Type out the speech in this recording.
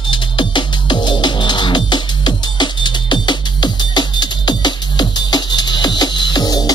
(no speech)